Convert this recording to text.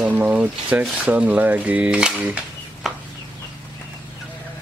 Mau cek sound lagi.